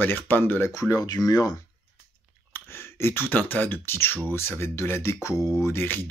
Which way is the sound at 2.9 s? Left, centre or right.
Left.